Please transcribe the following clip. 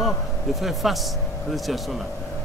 De faire face à cette situation-là.